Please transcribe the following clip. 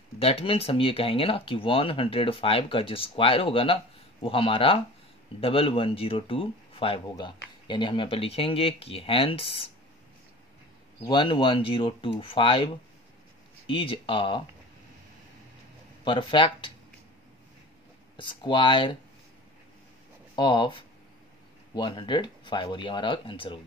That means हम ये कहेंगे ना कि 105 का जो स्क्वायर होगा ना वो हमारा 11025 होगा। यानी हम यहाँ पर लिखेंगे कि hence 11025 is a perfect square of 105 और ये हमारा आंसर होगा।